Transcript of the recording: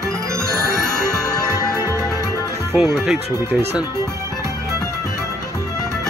Four repeats will be decent.